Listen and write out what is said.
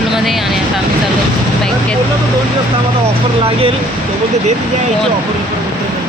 मध्ये आणि आता आम्ही चाललो बँकेत. बोललो तो 2 दिवस थांब, आता ऑफर लागेल. तो बोलते दे तुझ्या याची ऑफर.